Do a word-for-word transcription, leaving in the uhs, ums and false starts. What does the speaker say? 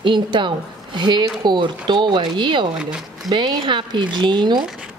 Então, recortou aí, olha, bem rapidinho.